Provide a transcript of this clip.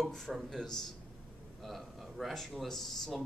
From his rationalist slumber.